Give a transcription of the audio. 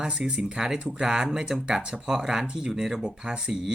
ารถซื้อสินค้าได้ทุกร้านไม่จำกัดเฉพาะร้านที่อยู่ในระบบภาษี